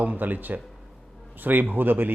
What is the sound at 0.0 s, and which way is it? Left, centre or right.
Speech, right.